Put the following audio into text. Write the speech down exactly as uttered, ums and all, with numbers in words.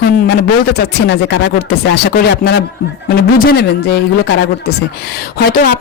মানে বলতে চাচ্ছি না যে কারা করতেছে, আশা করি আপনারা মানে বুঝে নেবেন যে এগুলো কারা করতেছে। হয়তো।